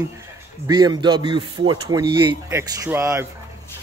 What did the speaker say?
BMW 428 xDrive.